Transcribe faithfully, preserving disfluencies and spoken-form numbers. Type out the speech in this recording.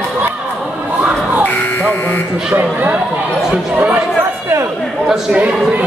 Foul on to Sean Hampton. That's his first. That's the eighteenth.